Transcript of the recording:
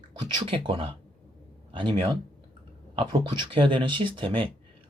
구축했거나 아니면 앞으로 구축해야 되는 시스템에